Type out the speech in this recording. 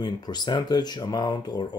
In percentage, amount, or